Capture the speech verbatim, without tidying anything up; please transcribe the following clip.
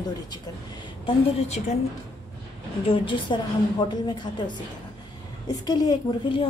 Tandoori chicken. Tandoori chicken जो जिस तरह हम होटल में खाते हैं उसी तरह। इसके लिए एक मुर्गी लिया।